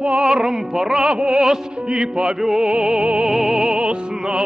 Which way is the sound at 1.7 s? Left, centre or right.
Right.